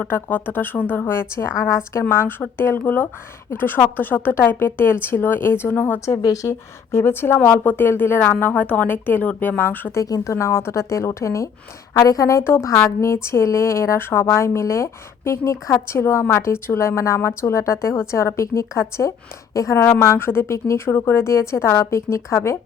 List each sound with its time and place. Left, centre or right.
0.1 s speech: left
6.2 s speech: left
9.9 s a woman's voice: left
11.9 s a woman's voice: left
19.7 s speech: left